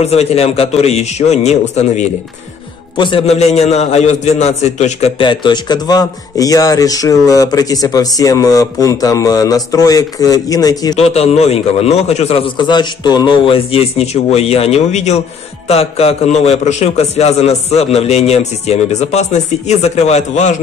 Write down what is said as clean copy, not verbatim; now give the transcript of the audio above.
Пользователям, которые еще не установили. После обновления на iOS 12.5.2 я решил пройтись по всем пунктам настроек и найти что-то новенького. Но хочу сразу сказать, что нового здесь ничего я не увидел, так как новая прошивка связана с обновлением системы безопасности и закрывает важную